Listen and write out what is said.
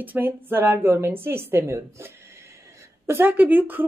Gitmeyin, zarar görmenizi istemiyorum. Özellikle büyük kurum.